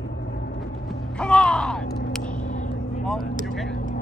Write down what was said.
Come on! Oh, you okay?